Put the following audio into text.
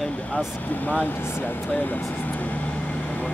And asidimandi, siyacela, sisicela.